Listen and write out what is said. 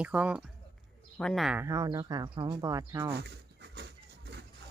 ของ หัวหน้าเฮาเนาะค่ะ ของบอสเฮา